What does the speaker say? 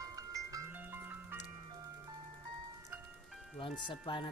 Once upon a